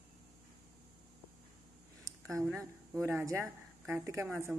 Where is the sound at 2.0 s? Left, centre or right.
Right.